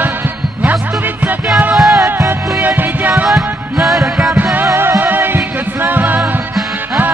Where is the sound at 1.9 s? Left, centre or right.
Right.